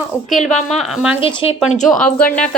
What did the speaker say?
ઉકેલવામાં માંગે છે, પણ જો અવગણના.